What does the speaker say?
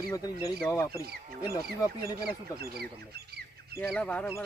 પરિવર્તન ઇન્ડિયાની દવા વાપરી, એ નથી વાપરી એની પહેલાં શું તકલીફ હતી તમને? પહેલાં વારંવાર.